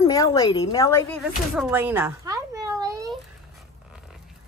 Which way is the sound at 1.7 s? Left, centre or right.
Centre.